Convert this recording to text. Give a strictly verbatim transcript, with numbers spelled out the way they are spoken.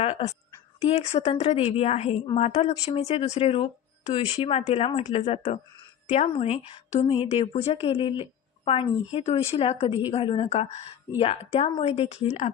ती एक स्वतंत्र देवी आहे. माता लक्ष्मीचे दुसरे रूप तुळशी मातेला म्हटलं जातं. त्यामुळे तुम्ही देवपूजा केलेले पाणी हे तुळशीला कधीही घालू नका. या त्यामुळे देखील.